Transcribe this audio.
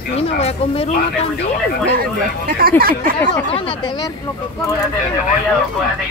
Sí, me voy a comer uno también. Tengo ganas de ver lo que come usted.